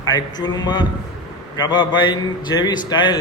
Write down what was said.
આ એકચ્યુઅલમાં ગબાભાઈ જેવી સ્ટાઇલ.